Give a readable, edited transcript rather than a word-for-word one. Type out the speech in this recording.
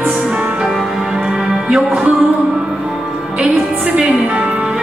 Yokluğun eritti beni.